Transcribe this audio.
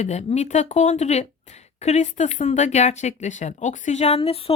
Mitokondri kristasında gerçekleşen oksijenli